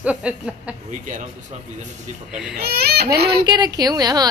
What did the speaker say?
वही कह रहा हूँ, दूसरा पिज़्ज़ा ने खुद ही पकड़ लेना। मैंने उनके रखे हुए हैं। हाँ।